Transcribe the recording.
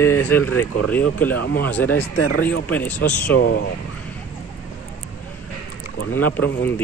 Es el recorrido que le vamos a hacer a este río perezoso, con una profundidad.